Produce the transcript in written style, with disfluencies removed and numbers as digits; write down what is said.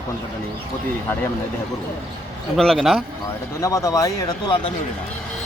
কোন জানি প্রতি হাটে আমি দেখা করবো। আপনার লাগে না? হ্যাঁ, এটা ধন্যবাদ ভাই, এটা তোলার দামই ওঠে না।